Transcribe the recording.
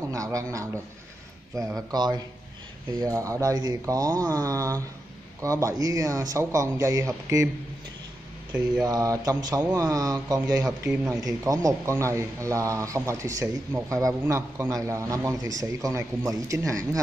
Con nào ra con nào được, về phải coi. Thì ở đây thì có 7 6 con dây hợp kim. Thì trong 6 con dây hợp kim này thì có một con này là không phải Thụy Sĩ, 1 2 3 4 5, con này là 5 con Thụy Sĩ, con này của Mỹ chính hãng ha.